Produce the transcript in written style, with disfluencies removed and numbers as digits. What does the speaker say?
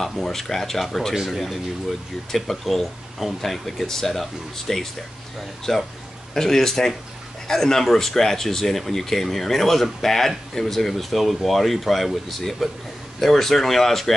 More scratch opportunity than you would your typical home tank that gets set up and stays there. Right. So actually this tank had a number of scratches in it when you came here. I mean, it wasn't bad. It was, if it was filled with water, you probably wouldn't see it, but there were certainly a lot of scratches.